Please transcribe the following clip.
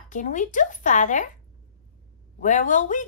What can we do, Father? Where will we